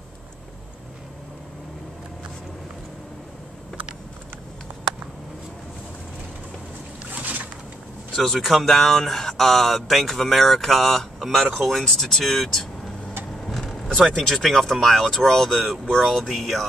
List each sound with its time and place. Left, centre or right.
7.1 s boat: right
8.1 s speech: centre
13.4 s vehicle: centre
14.0 s speech: centre